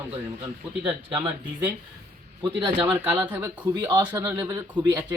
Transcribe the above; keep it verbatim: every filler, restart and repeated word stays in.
করে নেবেন, কারণ প্রতিটা জামার ডিজাইন, প্রতিটা জামার কালার থাকবে খুবই অসাধারণ লেভেলের, খুবই।